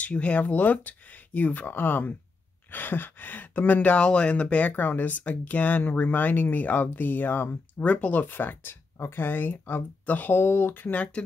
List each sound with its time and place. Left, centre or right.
0.0 s speech: left
7.8 s speech: left
8.3 s speech: left
10.9 s speech: left